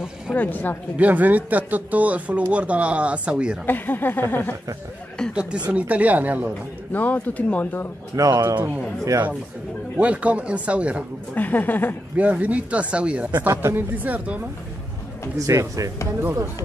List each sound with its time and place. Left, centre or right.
0.3 s speech: left
0.9 s speech: right
3.6 s speech: left
5.3 s speech: centre
6.9 s speech: left
8.2 s speech: right
9.9 s speech: centre
11.3 s speech: left
12.2 s speech: right
13.5 s speech: right
15.3 s speech: right